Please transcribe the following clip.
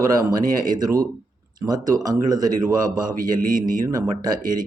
ಅವರ ಮನೆಯ ಎದುರು ಮತ್ತು ಅಂಗಳದಲ್ಲಿರುವ ಬಾವಿಯಲ್ಲಿ ನೀರಿನ ಮಟ್ಟ ಏರಿಕೆ.